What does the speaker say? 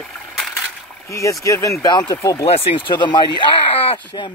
He has given bountiful blessings to the mighty. Ah, Hashem.